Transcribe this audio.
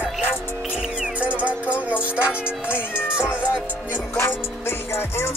No keys. Tell my clothes, no starch, please. Soon as I you can go leave. Got M.